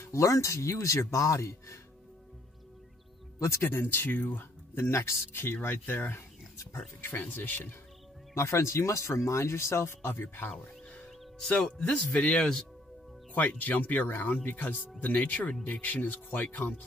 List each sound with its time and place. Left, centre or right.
0.0 s speech: left
3.3 s speech: left
3.7 s speech: left
6.5 s a sound: left
7.0 s speech: left
8.4 s speech: left
11.9 s speech: left
13.3 s speech: left